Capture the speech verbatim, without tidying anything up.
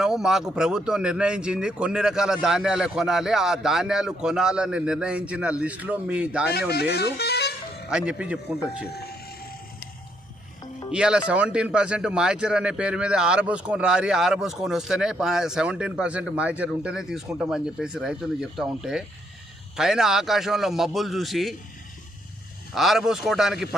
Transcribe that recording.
మాకు ప్రభుత్వం నిర్ణయించింది కొన్ని రకాల ధాన్యాలే కొనాలి, ఆ ధాన్యాలు కొనాలని నిర్ణయించిన లిస్టులో మీ ధాన్యం లేదు అని చెప్పి చెప్పుకుంటూ వచ్చేది. ఇవాళ seventeen percent moisture అనే పేరు మీద ఆరబోసుకొని రారి, ఆరబోసుకొని వస్తేనే seventeen percent moisture ఉంటేనే తీసుకుంటామని చెప్పేసి రైతులు చెప్తూ ఉంటే, పైన ఆకాశంలో మబ్బులు చూసి ఆరబోసుకోవడానికి.